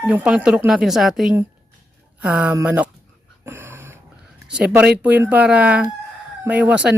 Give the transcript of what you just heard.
Yung pangturok natin sa ating manok. Separate po yun para maiwasan.